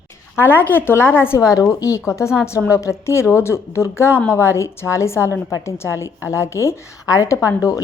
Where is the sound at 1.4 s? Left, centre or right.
Left.